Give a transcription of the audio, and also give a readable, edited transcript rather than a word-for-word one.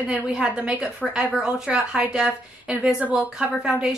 And then we had the Makeup Forever Ultra High Def Invisible Cover Foundation.